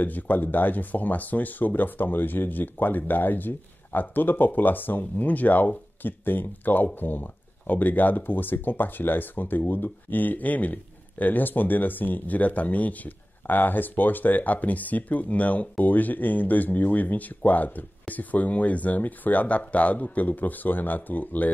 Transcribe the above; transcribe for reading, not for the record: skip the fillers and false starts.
De qualidade, informações sobre a oftalmologia de qualidade a toda a população mundial que tem glaucoma. Obrigado por você compartilhar esse conteúdo. E, Emily, lhe respondendo assim diretamente, a resposta é, a princípio, não, hoje em 2024. Esse foi um exame que foi adaptado pelo professor Renato.